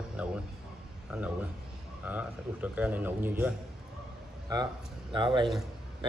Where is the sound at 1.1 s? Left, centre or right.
Centre.